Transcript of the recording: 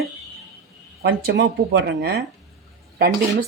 கொஞ்சமாக உப்பு போடுறேங்க. 2 நிமிஷம்.